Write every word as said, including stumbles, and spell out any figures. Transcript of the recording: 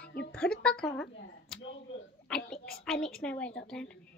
You put it back on. I mix, I mix my words up then.